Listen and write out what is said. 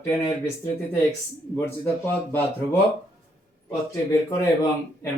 টেনের বিস্তৃতিতে এক্স বর্জিত পদ বা ধ্রুবক পদটি বের করে এবং এর।